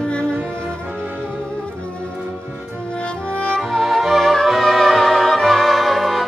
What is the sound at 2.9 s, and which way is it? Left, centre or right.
Music, left.